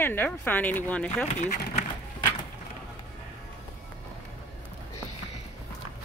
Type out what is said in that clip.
Can't never find anyone to help you.